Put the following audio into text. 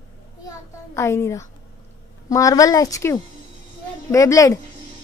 आ ही नहीं रहा। Marvel HQ Beyblade.